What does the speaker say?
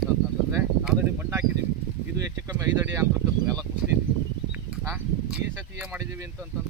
ಅಂತಂದರೆ ಆಲ್ರೆಡಿ ಮಣ್ಣು ಹಾಕಿದ್ದೀವಿ. ಇದು ಹೆಚ್ಚು ಕಮ್ಮಿ 5 ಅಡಿ ಅಂತರಕ್ಕದ್ದು ಎಲ್ಲ ಕುಸ್ತಿದ್ವಿ. ಈ ಸತಿ ಏನು ಮಾಡಿದ್ದೀವಿ ಅಂತಂತಂದರೆ.